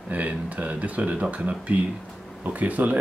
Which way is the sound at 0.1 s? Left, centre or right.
Right.